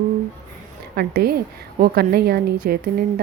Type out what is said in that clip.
అంటే ఓ కన్నయ్య, నీ చేతి నిండా.